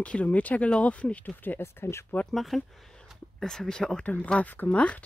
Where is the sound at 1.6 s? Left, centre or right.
Left.